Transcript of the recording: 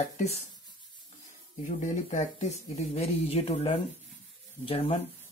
Practice. If you daily practice, it is very easy to learn German.